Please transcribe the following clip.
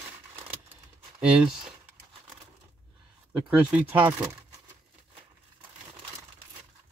is the crispy taco.